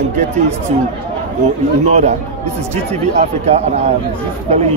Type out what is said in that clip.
Get things to in order. This is GTV Africa, and I'm just telling you.